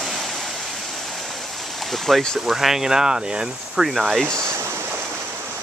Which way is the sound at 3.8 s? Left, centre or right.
Centre.